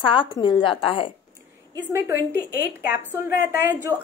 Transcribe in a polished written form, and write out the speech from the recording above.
साथ मिल जाता है। इसमें 28 कैप्सूल रहता है जो